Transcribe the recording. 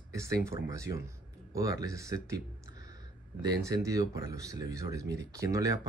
Esta información o darles este tip de encendido para los televisores. Mire, ¿quién no le ha